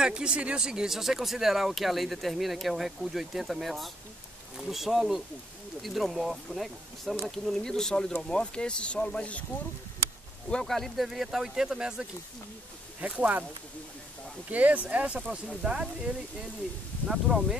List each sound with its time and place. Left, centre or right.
0.0 s speech: centre
10.5 s speech: centre
13.0 s speech: right
14.5 s speech: right
15.6 s speech: centre
17.1 s speech: centre